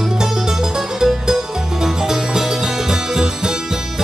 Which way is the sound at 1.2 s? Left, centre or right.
Centre.